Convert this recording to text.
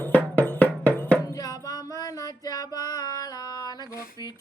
तुझ्या बामणाच्या बाळान गोपी.